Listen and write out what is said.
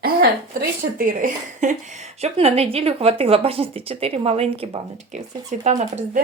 3-4. Щоб на неділю хватило, бачите, 4 маленькі баночки. Все Світлана президент.